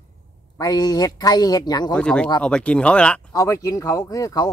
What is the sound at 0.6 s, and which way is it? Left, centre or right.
Speech, centre.